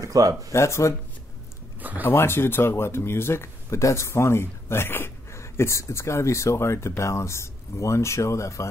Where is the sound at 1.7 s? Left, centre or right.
Right.